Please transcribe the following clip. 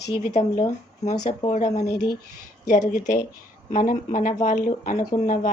జీవితంలో మోసపోవడం అనేది జరిగితే మనం మన వాళ్ళు అనుకున్న.